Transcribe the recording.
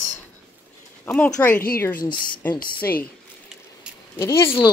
I'm going to trade heaters and see. It is a little